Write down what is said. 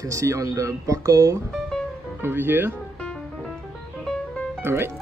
You can see on the buckle over here. Alright.